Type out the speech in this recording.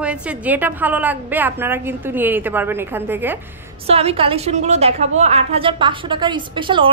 হয়েছে, যেটা ভালো লাগবে আপনারা কিন্তু নিয়ে নিতে পারবেন এখান থেকে। সো আমি কালেকশনগুলো দেখাবো। 8500 টাকার স্পেশাল।